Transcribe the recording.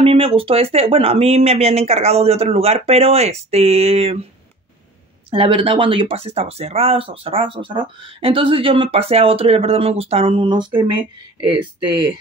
A mí me gustó este, bueno, a mí me habían encargado de otro lugar, pero la verdad cuando yo pasé estaba cerrado, estaba cerrado, estaba cerrado. Entonces yo me pasé a otro y la verdad me gustaron unos que me,